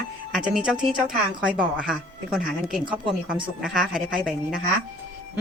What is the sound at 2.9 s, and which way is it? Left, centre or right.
Speech, centre.